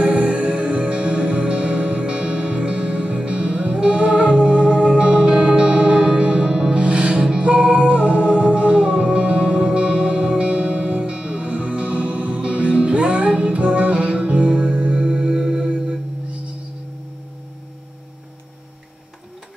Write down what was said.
Remember.